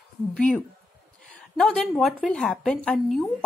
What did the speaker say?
View. Now then what will happen? A new